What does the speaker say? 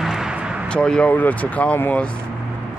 Toyota Tacomas.